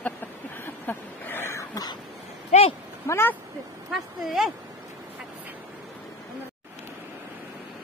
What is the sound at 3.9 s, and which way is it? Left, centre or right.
Speech, centre.